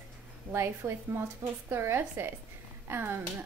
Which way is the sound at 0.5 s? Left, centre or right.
Right.